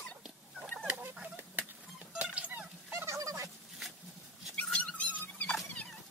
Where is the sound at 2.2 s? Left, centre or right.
Centre.